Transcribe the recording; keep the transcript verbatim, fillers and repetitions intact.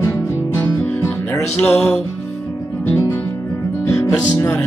And there is love, but it's not.